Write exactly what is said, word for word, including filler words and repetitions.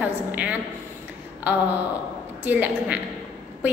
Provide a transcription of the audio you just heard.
ត្រូវសម្អាតអឺជាលក្ខណៈ។